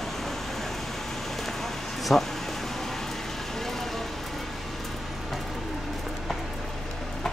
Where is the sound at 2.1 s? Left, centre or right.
Centre.